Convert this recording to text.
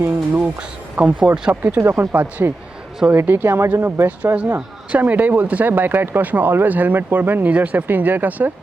Looks, comfort সব কিছু যখন পাচ্ছি, সো এটি কি আমার জন্য বেস্ট চয়েস না? আমি এটাই বলতে চাই, বাইক রাইড করার সময় অলওয়েজ হেলমেট পরবেন, নিজের সেফটি নিজের কাছে।